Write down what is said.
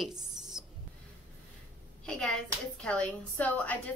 Hey guys, it's Kelly. So I did